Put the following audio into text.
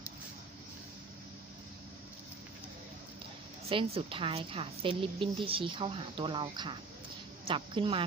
เส้นสุดท้ายค่ะ เส้นริบบิ้นที่ชี้เข้าหาตัวเราค่ะ จับขึ้นมา